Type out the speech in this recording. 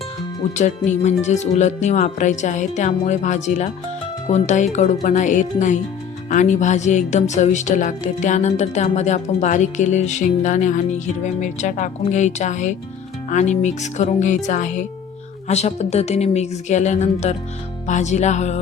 उचटणी म्हणजेच उलटणी वापरायची आहे, त्यामुळे भाजीला कोणताही कडूपणा येत नाही आणि भाजी एकदम चविष्ट लागते. त्यानंतर त्यामध्ये आपण बारीक केलेले शेंगदाणे आणि हिरव्या मिरच्या टाकून घ्यायच्या आहे आणि मिक्स करून घ्यायचं आहे. अशा पद्धतीने मिक्स केल्यानंतर भाजीला हळूहळू.